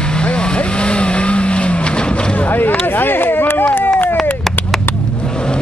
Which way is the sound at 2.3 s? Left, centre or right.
Left.